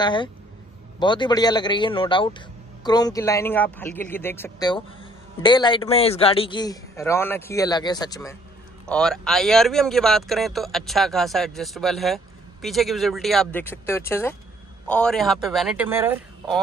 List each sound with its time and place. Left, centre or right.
0.0 s speech: centre